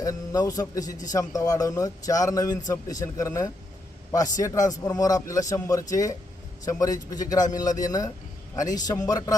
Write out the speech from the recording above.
9 सबस्टेशनची क्षमता वाढवणं, 4 नवीन सबस्टेशन करणं, 500 ट्रान्सफॉर्मर आपल्याला 100 HPचे ग्रामीणला देणं आणि 100.